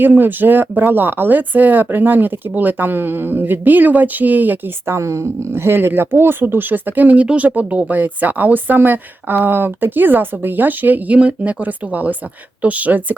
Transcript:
Фірми вже брала, але це принаймні такі були там відбілювачі, якісь там гелі для посуду, щось таке мені дуже подобається. А ось саме такі засоби я ще їми не користувалася. Тож цікаво.